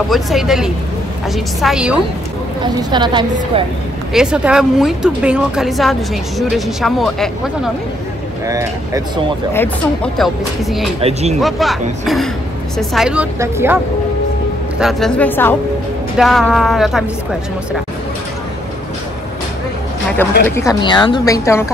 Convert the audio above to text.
Acabou de sair dali. A gente saiu, a gente tá na Times Square. Esse hotel é muito bem localizado, gente. Juro, a gente amou. Qual é o nome? É Edson Hotel. Edson Hotel, pesquisem aí. Edinho. Opa! Você sai do outro daqui, ó. Tá na transversal da Times Square, deixa eu mostrar. Aí estamos tudo aqui caminhando, bem então no